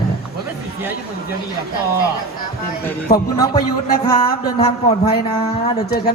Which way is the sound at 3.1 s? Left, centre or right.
Centre.